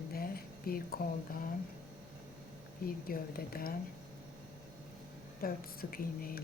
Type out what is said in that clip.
Bir koldan, bir gövdeden 4 sık iğne.